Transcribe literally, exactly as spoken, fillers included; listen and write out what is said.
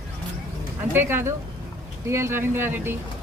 అంతేకాదు, డిఎల్ రవీంద్రారెడ్డి.